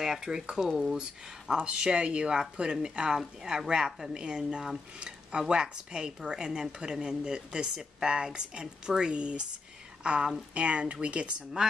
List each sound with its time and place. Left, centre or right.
0.0 s speech: centre